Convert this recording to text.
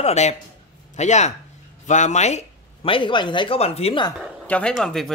Rất là đẹp, thấy chưa? Và máy thì các bạn nhìn thấy có bàn phím nè, cho phép làm việc.